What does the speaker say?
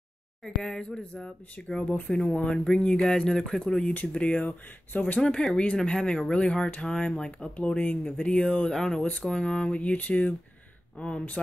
Alright guys, what is up? It's your girl Bofina1, bringing you guys another quick little YouTube video. So for some apparent reason, I'm having a really hard time like uploading videos. I don't know what's going on with YouTube. So